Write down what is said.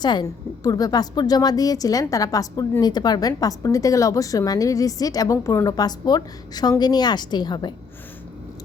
চান, পূর্বে পাসপোর্ট জমা দিয়েছিলেন, তারা পাসপোর্ট নিতে পারবেন। পাসপোর্ট নিতে গেলে অবশ্যই মানি রিসিট এবং পুরনো পাসপোর্ট সঙ্গে নিয়ে আসতেই হবে।